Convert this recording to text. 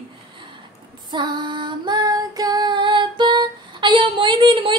Sama gapa. Ayo Moideen.